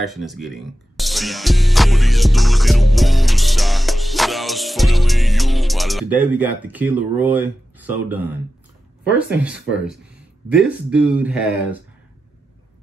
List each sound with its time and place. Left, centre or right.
0.0 s speech: centre